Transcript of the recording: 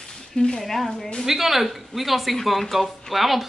Okay, now I'm ready. We gonna see who's gonna go. Well, I'm gonna.